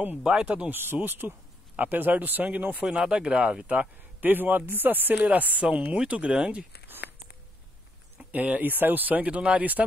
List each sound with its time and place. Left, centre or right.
0.2 s speech: centre
0.7 s speech: right
2.8 s speech: centre
4.2 s speech: right
8.3 s speech: right